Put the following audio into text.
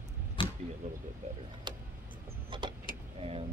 Be a little bit better. And